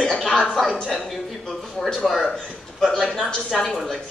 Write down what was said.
I can't find 10 new people before tomorrow. But like not just anyone, like.